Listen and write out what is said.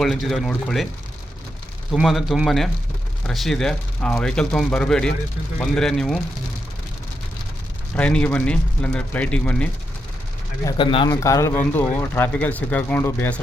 ನಿಂತಿದ್ದೇವೆ ನೋಡ್ಕೊಳ್ಳಿ. ತುಂಬ ಅಂದರೆ ತುಂಬಾ ರಶ್ ಇದೆ. ವೆಹಿಕಲ್ ತೊಗೊಂಡು ಬರಬೇಡಿ. ಬಂದರೆ ನೀವು ಟ್ರೈನಿಗೆ ಬನ್ನಿ, ಇಲ್ಲಾಂದರೆ ಫ್ಲೈಟಿಗೆ ಬನ್ನಿ. ಯಾಕಂದ್ರೆ ನಾನು ಕಾರಲ್ಲಿ ಬಂದು ಟ್ರಾಫಿಕಲ್ಲಿ ಸಿಕ್ಕಾಕೊಂಡು ಬೇಸರ.